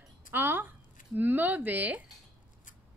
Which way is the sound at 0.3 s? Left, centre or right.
Right.